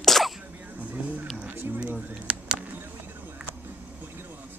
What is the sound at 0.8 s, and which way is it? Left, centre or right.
Vehicle, right.